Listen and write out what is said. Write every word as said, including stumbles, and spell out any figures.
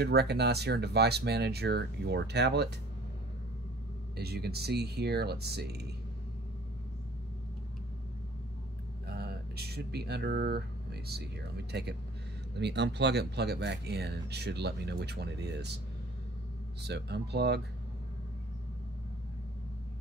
Should recognize here in Device Manager your tablet. As you can see here, let's see. Uh, it should be under, let me see here. Let me take it, let me unplug it and plug it back in, and it should let me know which one it is. So unplug.